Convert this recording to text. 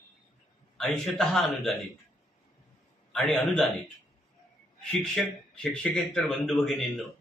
अंशतः अनुदानित आणि अनुदानित शिक्षक, शिक्षकेतर बंधू भगिनींनो.